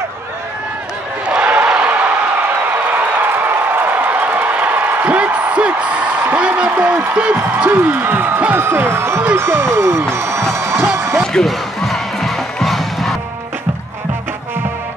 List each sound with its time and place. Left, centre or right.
1.2 s a sound: right
7.5 s speech: right
11.0 s slam: right
11.3 s music: centre